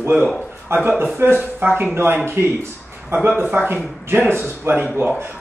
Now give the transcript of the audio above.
World. I've got the first fucking 9 keys. I've got the fucking Genesis bloody block.